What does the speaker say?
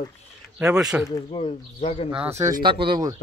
Небојша. Одозго загани. Надам се такво да bude.